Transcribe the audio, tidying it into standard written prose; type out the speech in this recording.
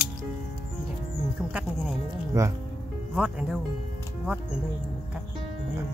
Thì mình không cắt như thế này nữa, mình vót đến đâu, vót đến đây mình cắt đến đây.